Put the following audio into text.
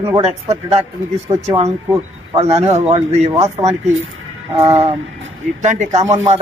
కూడా ఎక్స్పర్ట్ డాక్టర్ని తీసుకొచ్చి వాళ్ళని వాస్తవానికి ఇట్లాంటి కామోన్మాద.